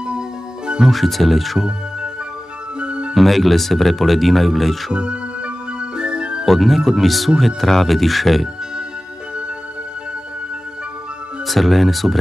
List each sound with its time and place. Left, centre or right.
0.8 s speech: centre
2.8 s music: right
3.2 s speech: centre
4.9 s music: right
6.4 s speech: centre
11.4 s speech: centre